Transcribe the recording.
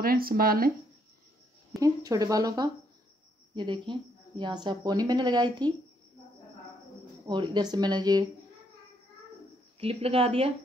संभाल लें छोटे बालों का। ये देखें, यहाँ से आप पोनी मैंने लगाई थी और इधर से मैंने ये क्लिप लगा दिया।